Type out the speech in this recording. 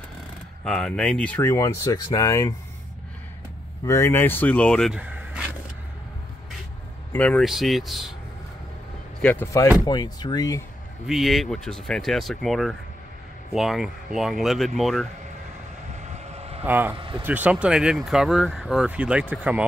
93169. Very nicely loaded. Memory seats. It's got the 5.3 V8, which is a fantastic motor. Long-lived motor. If there's something I didn't cover, or if you'd like to come out.